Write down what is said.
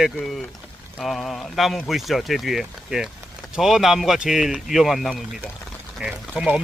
나무 보이시죠? 제 뒤에. 예. 저 나무가 제일 위험한 나무입니다. 예, 정말.